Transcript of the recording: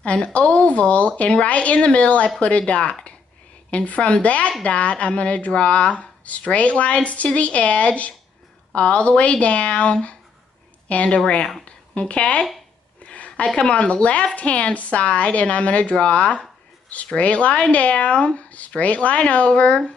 an oval, and right in the middle I put a dot. And from that dot, I'm going to draw straight lines to the edge, all the way down and around. Okay? I come on the left-hand side and I'm going to draw straight line down, straight line over,